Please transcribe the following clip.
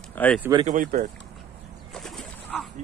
Aí, segura aí que eu vou ir perto.